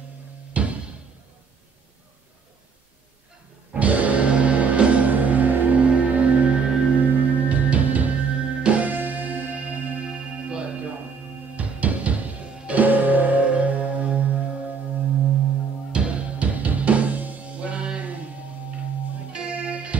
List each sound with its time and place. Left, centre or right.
0.5 s music: right
3.7 s music: right
10.0 s music: centre
12.8 s music: right
15.9 s music: right
19.3 s music: right